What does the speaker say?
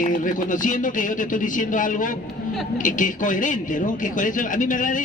Reconociendo que yo te estoy diciendo algo que es coherente, ¿no? Que es coherente. A mí me agrada.